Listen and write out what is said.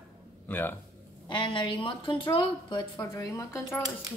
Yeah. And a remote control, but for the remote control it's too